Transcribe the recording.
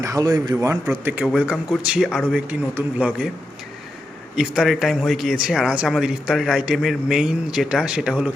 Hello everyone, প্রত্যেককে welcome করছি আরও একটি নতুন ব্লগে। ইফতারের টাইম হয়ে গিয়েছে, আর আজ আমাদের ইফতারের আইটেমের মেইন যেটা সেটা হলো।